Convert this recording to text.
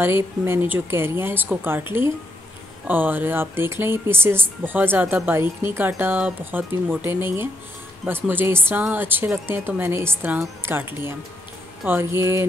सारे मैंने जो कैरियाँ हैं इसको काट लिए और आप देख लें ये पीसेस बहुत ज़्यादा बारीक नहीं काटा, बहुत भी मोटे नहीं हैं, बस मुझे इस तरह अच्छे लगते हैं तो मैंने इस तरह काट लिए हैं। और ये।